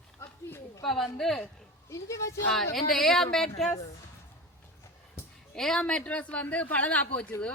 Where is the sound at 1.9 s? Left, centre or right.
Left.